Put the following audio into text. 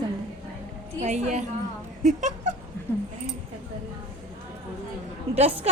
అయ్యా, డ్రెస్.